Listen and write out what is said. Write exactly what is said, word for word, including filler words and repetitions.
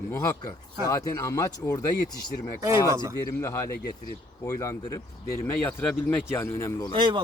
Muhakkak. Zaten amaç orada yetiştirmek. Eyvallah. Ağacı verimli hale getirip, boylandırıp verime yatırabilmek yani önemli olan. Eyvallah.